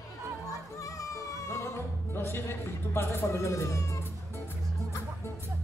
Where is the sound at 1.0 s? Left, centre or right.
Left.